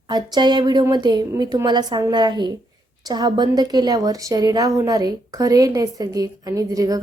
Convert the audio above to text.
आजच्या या व्हिडिओमध्ये मी तुम्हाला सांगणार आहे, चहा बंद केल्यावर शरीरावर होणारे खरे, नैसर्गिक आणि दीर्घ.